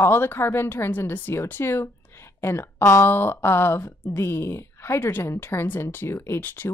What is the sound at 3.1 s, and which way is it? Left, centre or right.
Speech, left.